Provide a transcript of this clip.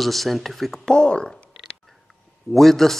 A scientific poll. With the